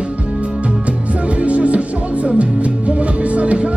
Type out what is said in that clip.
Sem še sošolcem bomo napisali.